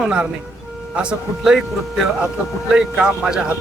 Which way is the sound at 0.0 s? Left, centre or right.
Centre.